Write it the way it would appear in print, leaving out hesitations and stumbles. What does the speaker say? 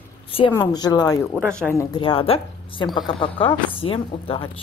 Всем вам желаю урожайных грядок. Всем пока-пока, всем удачи.